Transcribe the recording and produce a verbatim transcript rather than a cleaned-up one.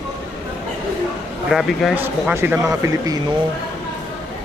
Grabe guys, mukha sila mga Pilipino.